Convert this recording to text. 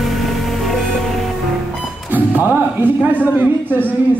好了，已经开始了比拼，这是。